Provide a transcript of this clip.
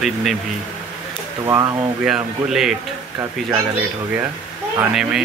खरीदने भी, तो वहाँ हो गया हमको लेट, काफ़ी ज़्यादा लेट हो गया आने में।